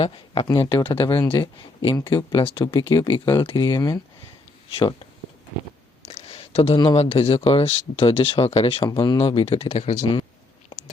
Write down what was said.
আপনি একটা উঠাতে পারেন যে m cube plus 2p cube equal 3 mn short. তো ধন্যবাদ ধৈর্য সহকারে সম্পূর্ণ ভিডিওটি দেখার জন্য।